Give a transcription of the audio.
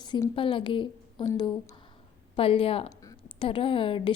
ಸಿಂಪಲ್ಲಾಗಿ ಒಂದು ಪಲ್ಯ ಥರ ಡಿಶ್.